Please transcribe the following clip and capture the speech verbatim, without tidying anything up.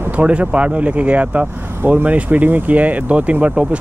थोड़े से पहाड़ में लेके गया था और मैंने स्पीडिंग भी किया है, दो तीन बार टॉप।